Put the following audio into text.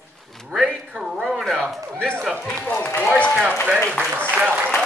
Ray Corona, Mr. People's Voice Cafe himself.